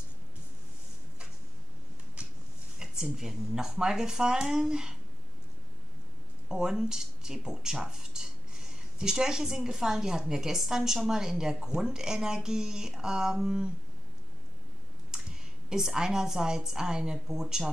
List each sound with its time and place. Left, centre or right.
2.2 s a sound: right
2.8 s speech: centre
6.5 s speech: centre
15.0 s speech: centre